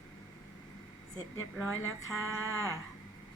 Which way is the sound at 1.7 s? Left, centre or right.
Left.